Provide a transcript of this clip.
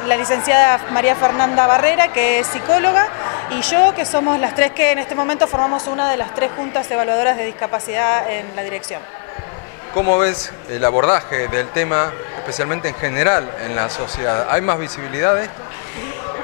La licenciada María Fernanda Barrera, que es psicóloga, y yo, que somos las tres que en este momento formamos una de las tres juntas evaluadoras de discapacidad en la dirección. ¿Cómo ves el abordaje del tema, especialmente en general en la sociedad? ¿Hay más visibilidad de esto?